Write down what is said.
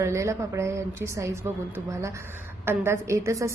तळलेल्या पापड्या यांची साईज बघून तुम्हाला अंदाज येतच असेल.